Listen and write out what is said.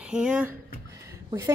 Here. We think.